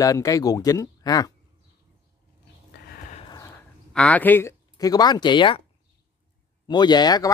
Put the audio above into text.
Lên cái guồng chính ha. Khi cô bác anh chị á mua về á, cô bác.